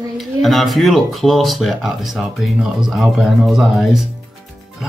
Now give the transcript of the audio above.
And now if you look closely at this albino's eyes,